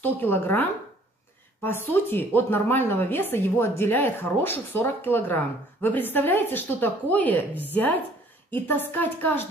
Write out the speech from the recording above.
100 килограмм, по сути, от нормального веса его отделяет хороших 40 килограмм. Вы представляете, что такое взять и таскать каждый